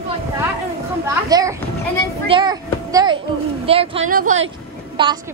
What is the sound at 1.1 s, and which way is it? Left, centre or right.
A woman's voice, centre.